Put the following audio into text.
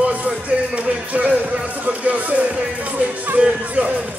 Boys like Dame and Richard, glass of a girl, champagne and switch, there we go.